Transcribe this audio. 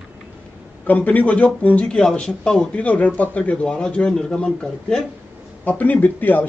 Company को जो पूंजी की आवश्यकता होती है तो ऋण पत्र के द्वारा जो है निर्गमन करके अपनी वित्तीय।